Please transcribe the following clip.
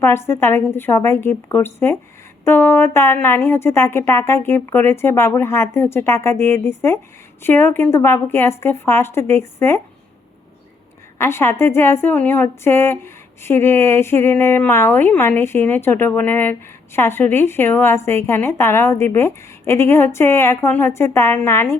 পারছে তারা কিন্তু সবাই গিফট করছে। তো তার নানি হচ্ছে তাকে টাকা গিফট করেছে, বাবুর হাতে হচ্ছে টাকা দিয়ে দিছে। সেও কিন্তু বাবুকে আজকে ফার্স্ট দেখছে। আর সাথে যে আছে উনি হচ্ছে শিরিনের মা, ওই মানে শিরিনের ছোটো বোনের শাশুড়ি, সেও আছে এখানে, তারাও দিবে। এদিকে হচ্ছে এখন হচ্ছে তার নানি।